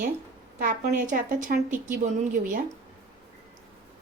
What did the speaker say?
तर आपण याच्या आता छान टिक्की बनवून घेऊया.